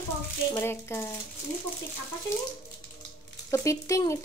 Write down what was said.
Mereka. Ini popit apa sih ini? Kepiting.